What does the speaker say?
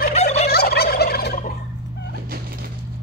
(no speech)